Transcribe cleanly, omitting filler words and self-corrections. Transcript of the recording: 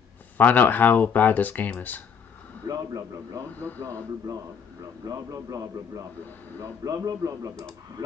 Find out how bad this game is. Blah blah blah blah blah blah blah blah blah blah blah blah blah blah blah blah blah blah blah.